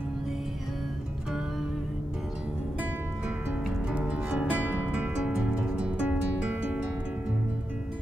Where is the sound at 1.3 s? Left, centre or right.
Centre.